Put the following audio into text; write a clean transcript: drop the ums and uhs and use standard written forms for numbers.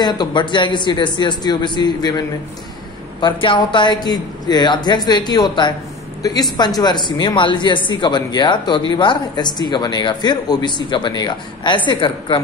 हैं तो बढ़ जाएगी seat SC ST OBC women में। पर क्या होता है कि अध्यक्ष तो एक ही होता है, तो इस पंचवर्षीय में मान लीजिए SC का बन गया तो अगली बार ST का बनेगा, फिर OBC का बनेगा, ऐसे कर क्रम।